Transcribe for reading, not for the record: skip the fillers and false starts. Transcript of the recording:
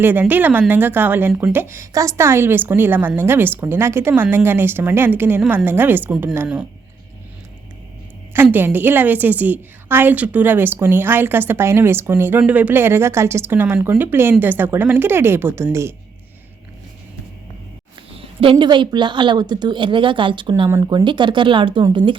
లేదంటే ఇలా మందంగా కావాలి అనుకుంటే కాస్త ఆయిల్ వేసుకొని ఇలా మందంగా వేసుకోండి. నాకైతే మందంగానే ఇష్టం అండి, అందుకే నేను మందంగా వేసుకుంటున్నాను. అంతే అండి. ఇలా వేసేసి ఆయిల్ చుట్టూరా వేసుకొని ఆయిల్ కాస్త పైన వేసుకొని రెండు వైపులా ఎర్రగా కాల్చేసుకున్నాం అనుకోండి, ప్లేన్ దోశ కూడా మనకి రెడీ అయిపోతుంది. రెండు వైపులా అలా ఒత్తుతూ ఎర్రగా కాల్చుకున్నాం అనుకోండి, కరకరలాడుతూ ఉంటుంది.